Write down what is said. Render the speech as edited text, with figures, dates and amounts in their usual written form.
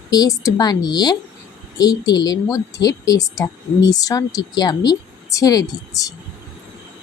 Paste বানিয়ে এই তেলের মধ্যে পেস্টটা মিশ্রণটিকে আমি ছেড়ে দিচ্ছি।